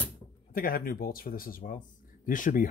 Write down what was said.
I think I have new bolts for this as well. These should be